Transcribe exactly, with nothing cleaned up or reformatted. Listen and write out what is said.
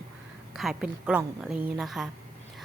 ขายเป็นกล่องอะไรอย่างนี้นะคะ